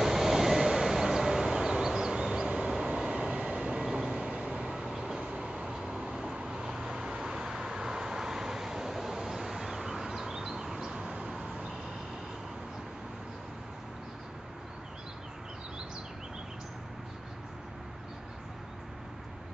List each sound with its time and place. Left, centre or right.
0.0 s train: centre
3.0 s vehicle: right
4.7 s vehicle: centre